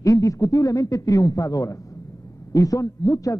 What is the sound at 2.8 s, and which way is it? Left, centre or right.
Speech, left.